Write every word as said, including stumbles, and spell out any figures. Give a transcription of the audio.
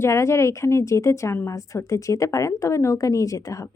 যারা যারা এখানে যেতে চান মাছ ধরতে যেতে পারেন, তবে নৌকা নিয়ে যেতে হবে।